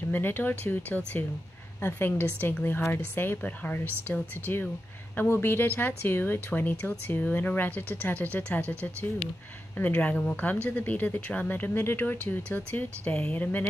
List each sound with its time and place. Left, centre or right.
0.1 s speech: left